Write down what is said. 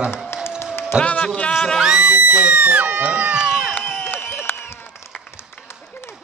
Brava Chiara!